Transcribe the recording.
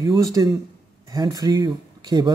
Used in hand-free cable.